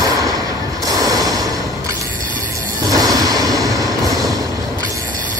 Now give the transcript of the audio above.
(no speech)